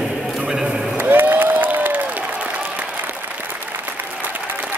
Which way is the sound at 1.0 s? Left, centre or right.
Right.